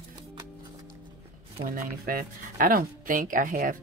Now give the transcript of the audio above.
195. I don't think I have